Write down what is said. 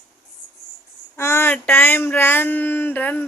Time run run.